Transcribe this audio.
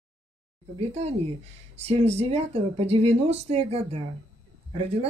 Великобритании с 79 по 90-е года. Родилась.